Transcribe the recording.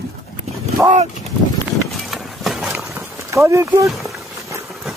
Lan! Kadir tut.